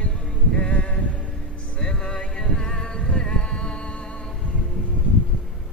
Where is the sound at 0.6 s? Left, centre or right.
Left.